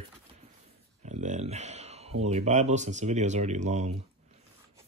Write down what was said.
And then Holy Bible, since the video is already long.